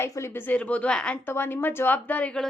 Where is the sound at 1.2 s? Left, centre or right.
Left.